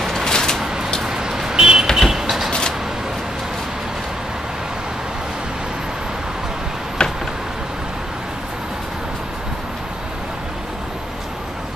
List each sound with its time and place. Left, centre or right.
0.0 s vehicle: centre
1.0 s vehicle: centre
2.0 s vehicle: centre
7.0 s a sound: centre